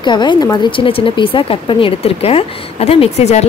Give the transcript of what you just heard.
இந்த மாதிரி சின்ன சின்ன பீஸாக கட் பண்ணி எடுத்திருக்கேன். அதை மிக்சி ஜாரில்.